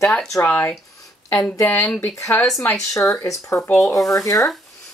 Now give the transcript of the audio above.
That dry. And then because my shirt is purple over here,